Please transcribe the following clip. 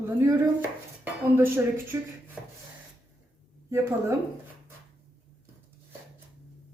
Kullanıyorum. Onu da şöyle küçük yapalım.